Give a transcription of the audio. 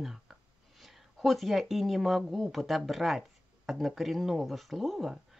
Хоть я и не могу подобрать однокоренного слова,